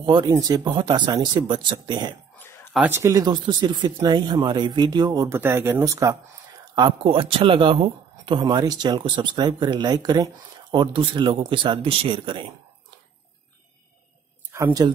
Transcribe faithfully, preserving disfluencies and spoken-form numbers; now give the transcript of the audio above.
और इनसे बहुत आसानी से बच सकते हैं। आज के लिए दोस्तों सिर्फ इतना ही। हमारे वीडियो और बताया गया नुस्खा आपको अच्छा लगा हो तो हमारे इस चैनल को सब्सक्राइब करें, लाइक करें और दूसरे लोगों के साथ भी शेयर करें। हम जल्द।